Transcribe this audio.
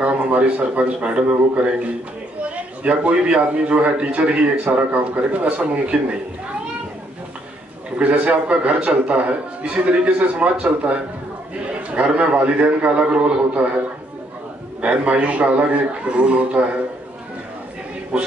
काम हमारी सरपंच मैडम है वो करेंगी, या कोई भी आदमी जो है टीचर ही एक सारा काम करेगा, वैसा मुमकिन नहीं है। क्योंकि जैसे आपका घर चलता है इसी तरीके से समाज चलता है। घर में वालिदैन का अलग रोल होता है, बहन भाइयों का अलग एक रोल होता है। उस